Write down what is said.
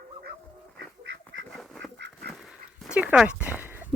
Тікайте.